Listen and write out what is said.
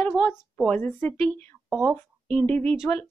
Was paucity of individual.